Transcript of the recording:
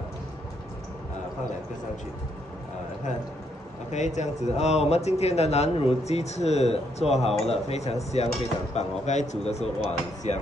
放两个上去，看，OK，这样子哦，我们今天的南乳鸡翅做好了，非常香，非常棒哦。刚才煮的时候，哇，很香。